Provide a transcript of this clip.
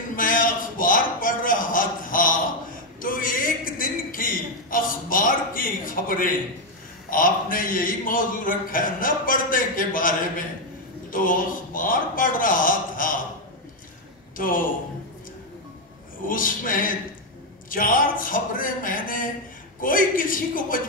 मैं अखबार पढ़ रहा था तो एक दिन की अखबार की खबरें, आपने यही मौजू रखा है ना पर्दे के बारे में, तो अखबार पढ़ रहा था तो उसमें चार खबरें मैंने, कोई किसी को।